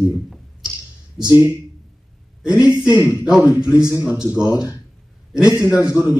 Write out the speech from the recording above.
You see, anything that will be pleasing unto God, anything that is going to be